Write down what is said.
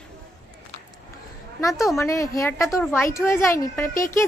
না তো, মানে হেয়ারটা তোর হোয়াইট হয়ে যায়নি, মানে পেকে।